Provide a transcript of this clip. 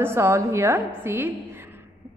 Solve here. See.